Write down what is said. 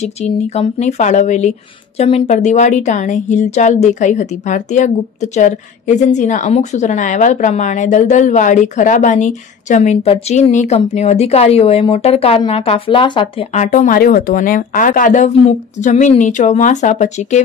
ચીનની કંપની ફાળવેલી જમીન પર દિવાળી ટાણે હિલચાલ દેખાઈ હતી. ભારતીય ગુપ્તચર એજન્સીના અમુક સૂત્રોના અહેવાલ પ્રમાણે દલદલવાળી ખરાબાની જમીન પર ચીનની કંપનીઓ અધિકારીઓએ મોટરકારના કાફલા સાથે આંટો માર્યો હતો અને આ કાદવમુક્ત જમીનની ચોમાસા પછી કેવી